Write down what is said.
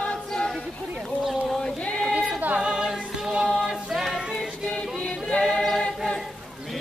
Іди сюди.